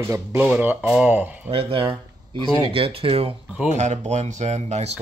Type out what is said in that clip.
To blow it all. Right there. Easy to get to. Cool. Kind of blends in nicely.